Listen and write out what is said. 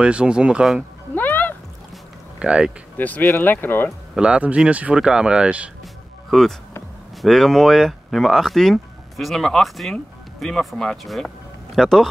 Mooie zonsondergang. Nou. Kijk. Dit is weer een lekker hoor. We laten hem zien als hij voor de camera is. Goed. Weer een mooie. Nummer 18. Dit is nummer 18. Prima formaatje weer. Ja, toch?